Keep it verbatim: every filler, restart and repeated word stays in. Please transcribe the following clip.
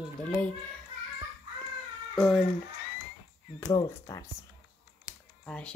De lei în Brawl Stars. Așa.